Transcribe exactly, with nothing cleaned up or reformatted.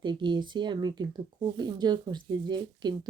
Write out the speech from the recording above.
গিয়েছি, আমি কিন্তু খুব এনজয় করছি যে কিন্তু।